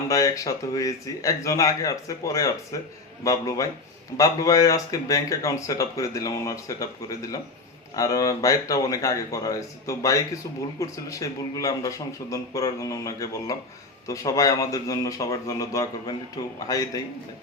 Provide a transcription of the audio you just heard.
আমরা একসাথে হয়েছি, একজন আগে আসছে পরে আসছে বাবলু ভাই। বাবলু ভাই আজকে bank account set up করে দিলাম, ওনার সেট আপ করে দিলাম। আর ভাইয়েরটা অনেক আগে করা হয়েছে। তো ভাই কিছু ভুল করছিল, সেই ভুলগুলো আমরা সংশোধন করার জন্য ওনাকে বললাম। তো সবাই আমাদের জন্য, সবার জন্য দোয়া করবেন। একটু হাই দেই।